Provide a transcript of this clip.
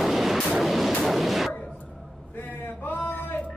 Stand by.